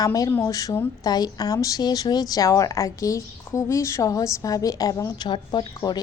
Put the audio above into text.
আমের মৌসুম, তাই আম শেষ হয়ে যাওয়ার আগেই খুবই সহজভাবে এবং ঝটপট করে।